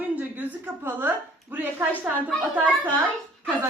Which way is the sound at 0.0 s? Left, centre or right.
Right.